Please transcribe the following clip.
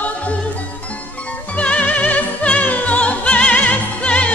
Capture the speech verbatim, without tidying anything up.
Weselo, weselo.